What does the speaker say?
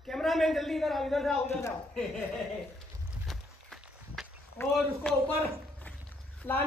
Cameraman जल्दी इधर आओ, इधर आओ, इधर आओ। और उसको ऊपर।